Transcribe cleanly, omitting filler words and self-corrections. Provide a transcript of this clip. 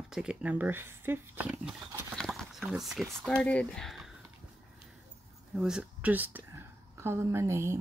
Ticket number 15. So let's get started. It was just calling my name.